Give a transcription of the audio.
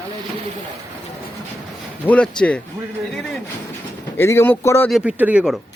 ভুল হচ্ছে, এদিকে মুখ করো, দিয়ে পিঠটা দিকে করো।